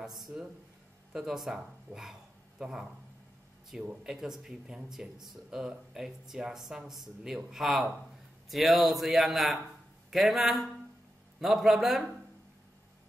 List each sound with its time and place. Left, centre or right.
1.1 s speech: centre
4.0 s speech: centre